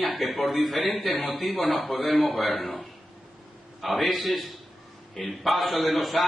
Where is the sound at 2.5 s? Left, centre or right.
Left.